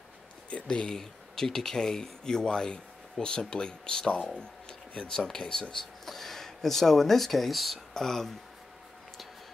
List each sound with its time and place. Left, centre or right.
0.5 s speech: left
0.8 s speech: centre